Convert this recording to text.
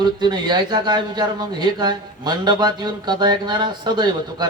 वृत्तीने यायचा काय विचार? मग हे काय मंडपात येऊन कथा ऐकणारा सदैव तुका.